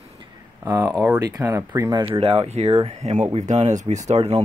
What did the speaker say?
Already kind of pre-measured out here, and what we've done is we started on